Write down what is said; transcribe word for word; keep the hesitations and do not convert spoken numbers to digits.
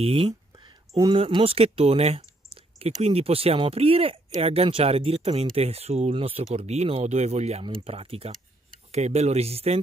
Un moschettone che quindi possiamo aprire e agganciare direttamente sul nostro cordino o dove vogliamo in pratica. Ok, bello resistente.